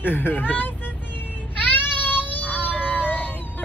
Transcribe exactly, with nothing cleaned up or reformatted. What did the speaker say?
Hi, Sissy. Hi. Hi.